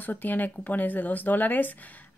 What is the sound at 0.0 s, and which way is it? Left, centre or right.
Speech, left.